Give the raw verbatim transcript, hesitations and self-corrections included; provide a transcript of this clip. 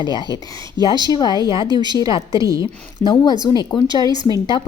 आहेत. याशिवाय या दिवशी रात्री नऊ वाजून एकोणचाळीस मिनिटां.